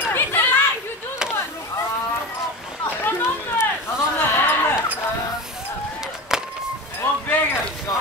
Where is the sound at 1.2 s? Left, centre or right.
Centre.